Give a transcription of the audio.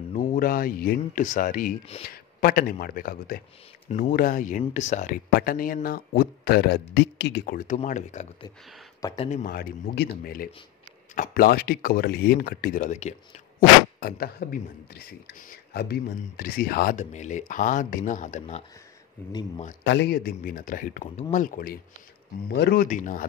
108 ಸಾರಿ ಪಠನೆ ಮಾಡಬೇಕಾಗುತ್ತೆ. 108 ಸಾರಿ ಪಠನೆಯನ್ನು ಉತ್ತರ ದಿಕ್ಕಿಗೆ ಕುಳಿತು ಮಾಡಬೇಕಾಗುತ್ತೆ. ಪಠನೆ ಮಾಡಿ ಮುಗಿದ ಮೇಲೆ ಆ ಪ್ಲಾಸ್ಟಿಕ್ ಕವರಲ್ಲಿ ಏನು ಕಟ್ಟಿದಿರೋ ಅದಕ್ಕೆ ಉಫ್ ಅಂತ ಅಭಿಮಂತ್ರಿಸಿ ಆದ ಮೇಲೆ ಆ ದಿನ ಅದನ್ನು ನಿಮ್ಮ ತಲೆಯ ದಿಂಬಿನ ಹತ್ರ ಇಟ್ಕೊಂಡು ಮಲ್ಕೊಳ್ಳಿ. ಮರುದಿನ.